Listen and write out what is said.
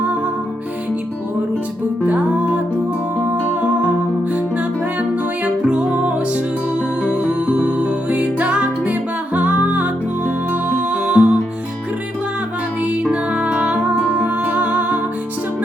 І поруч був тато, напевно, я прошу, і так небагато, кривава війна, щоб.